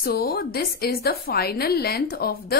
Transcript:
So this is the final length of the